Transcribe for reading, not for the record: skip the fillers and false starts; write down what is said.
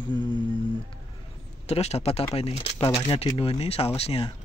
Terus dapat apa ini? Bawahnya Dino ini sausnya.